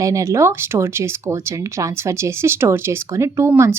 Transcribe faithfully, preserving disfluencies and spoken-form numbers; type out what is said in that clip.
కంటైనర్లో స్టోర్ చేసుకోవచ్చు అండి. ట్రాన్స్ఫర్ చేసి స్టోర్ చేసుకొని టూ మంత్స్.